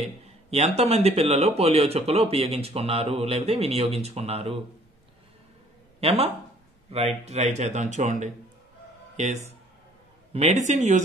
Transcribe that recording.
ఎంతమంది పిల్లలు పోలియో చుక్కలు ఉపయోగించుకున్నారు లేకపోతే వినియోగించుకున్నారు? ఏమా రైట్, ట్రై చేద్దాం చూడండి. Yes, medicine use.